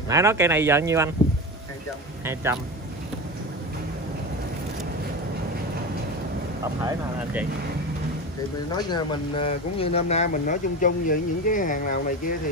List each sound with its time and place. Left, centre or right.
0.1 s speech: centre
2.2 s speech: centre
8.7 s speech: centre